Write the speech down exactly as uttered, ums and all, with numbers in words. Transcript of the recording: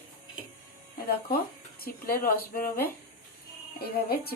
দেখো চিপলে রস বেরোবে, এইভাবে।